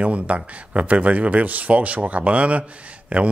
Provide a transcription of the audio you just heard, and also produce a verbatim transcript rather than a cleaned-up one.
Da, vai ver os fogos de Copacabana. É um